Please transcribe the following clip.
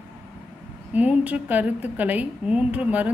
மூன்று கருத்துக்களை மூன்று.